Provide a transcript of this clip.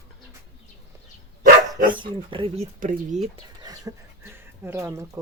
Всім привіт-привіт. Ранок.